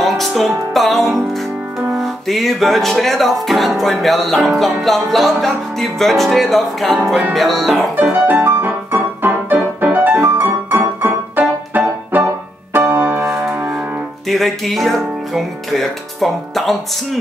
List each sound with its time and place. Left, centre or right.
0.0 s music: centre
7.9 s music: right
14.2 s music: centre